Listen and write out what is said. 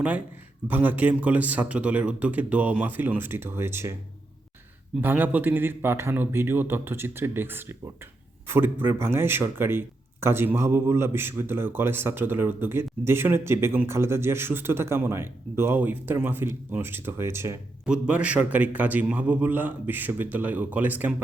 ভাঙ্গা KM college ছাত্রদলের উদ্যোগে দোয়া ও মাহফিল অনুষ্ঠিত হয়েছে। ভাঙ্গা প্রতিনিধির পাঠানো ভিডিও তথ্যচিত্রের ডেস্ক রিপোর্ট। ফরিদপুরের ভাঙ্গায় সরকারি কাজী মাহবুবুল্লাহ বিশ্ববিদ্যালয় ও কলেজ ছাত্রদলের উদ্যোগে দেশনেত্রী বেগম খালেদা জিয়ার সুস্থতা কামনায় দোয়া ও ইফতার মাহফিল অনুষ্ঠিত হয়েছে। বুধবার সরকারি কাজী মাহবুবুল্লাহ বিশ্ববিদ্যালয় ও কলেজ ক্যাম্পাস।